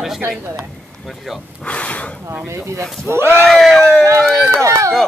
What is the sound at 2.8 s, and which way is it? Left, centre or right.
Speech, right.